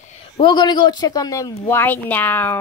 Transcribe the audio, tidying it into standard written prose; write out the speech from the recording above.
We're gonna go check on them right now.